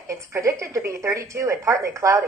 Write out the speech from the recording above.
It's predicted to be 32 and partly cloudy.